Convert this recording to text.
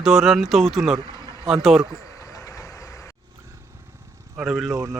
దూరాన్ని తవ్వుతున్నారు అంతవరకు. అడవిలో ఉన్న.